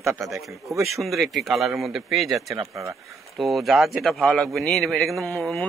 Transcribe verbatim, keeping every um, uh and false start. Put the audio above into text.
হাতাটা দেখেন, খুবই সুন্দর একটি কালারের মধ্যে পেয়ে যাচ্ছেন আপনারা। তো যা যেটা ভালো লাগবে নিয়ে নেবেন। এটা কিন্তু।